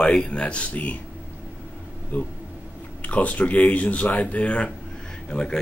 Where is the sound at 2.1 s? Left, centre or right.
Left.